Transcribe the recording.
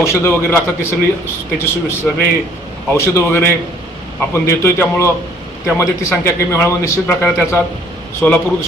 औषधं वगैरे लागतात, ते सगळी त्याची सगळे औषधं वगैरे आपण देतोय, त्यामुळं त्यामध्ये ती संख्या कमी होण्यामुळे निश्चित प्रकारे त्याचा सोलापूर.